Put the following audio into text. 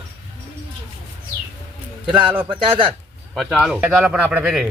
કેટલા હાલો? 50,000. 50 હાલો ચાલો, પણ આપણે પેલી.